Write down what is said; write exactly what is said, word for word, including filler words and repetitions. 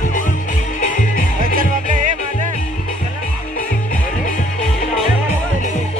चल बाबले, ए माझा.